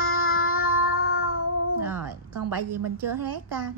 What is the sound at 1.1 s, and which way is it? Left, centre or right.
Cat, left.